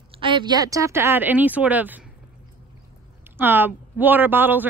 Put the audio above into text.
I have yet to have to add any sort of water bottles or